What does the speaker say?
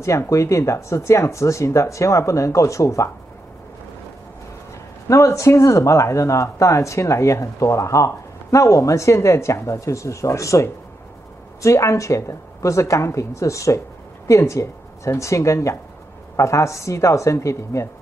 这样规定的，是这样执行的，千万不能够触法。那么氢是怎么来的呢？当然氢来源很多了哈。那我们现在讲的就是说水最安全的不是钢瓶，是水电解成氢跟氧，把它吸到身体里面。